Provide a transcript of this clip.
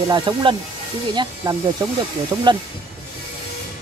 Là chống lân quý vị nhé, làm việc chống được kiểu chống lân.